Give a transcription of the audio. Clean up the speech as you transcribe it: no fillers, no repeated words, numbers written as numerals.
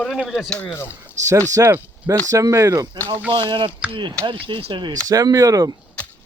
Bile seviyorum. Sen sev. Ben sevmiyorum. Ben Allah'ın yarattığı her şeyi seviyorum. Sevmiyorum.